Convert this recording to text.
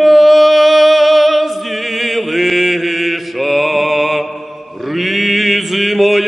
Розділиша ризи моя.